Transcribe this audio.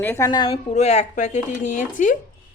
এখানে আমি পুরো এক প্যাকেটই নিয়েছি।